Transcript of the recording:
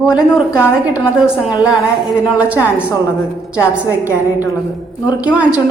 ഇതുപോലെ നുറുക്കാതെ കിട്ടുന്ന ദിവസങ്ങളിലാണ് ഇതിനുള്ള ചാൻസ് ഉള്ളത്, ചാപ്സ് വെക്കാനായിട്ടുള്ളത്. നുറുക്കി വാങ്ങിച്ചുകൊണ്ട്.